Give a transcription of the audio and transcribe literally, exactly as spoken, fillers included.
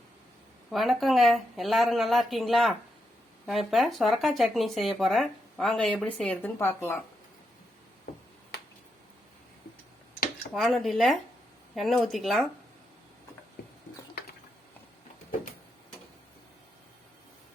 வணக்கங்க, எல்லாரும் நல்லா இருக்கீங்களா? நான் இப்போ சொரக்காய் சட்னி செய்ய போகிறேன். வாங்க எப்படி செய்யறதுன்னு பார்க்கலாம். வானொலியில் எண்ணெய் ஊற்றிக்கலாம்.